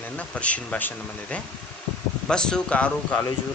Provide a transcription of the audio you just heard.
Persian ಭಾಷೆಯಿಂದ ಬಂದಿದೆ. Bus, car, college.